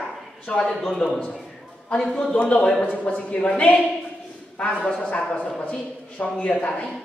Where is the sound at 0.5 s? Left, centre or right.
Left.